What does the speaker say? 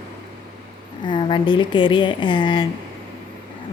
വണ്ടിയിൽ കയറി.